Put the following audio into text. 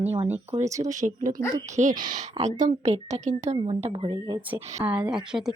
অনেক করেছিল, সেগুলো কিন্তু খেয়ে একদম পেটটা কিন্তু আর মনটা ভরে গেছে। আর একসাথে।